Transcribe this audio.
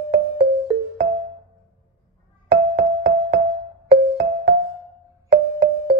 (no speech)